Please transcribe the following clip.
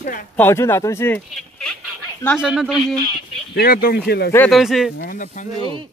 跑去拿东西。拿什么东西？这个东西了。这个东西。我们的朋友。